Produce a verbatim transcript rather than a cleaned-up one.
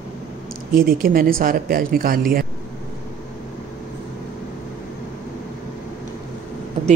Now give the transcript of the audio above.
ये देखिए मैंने सारा प्याज निकाल लिया है। अब।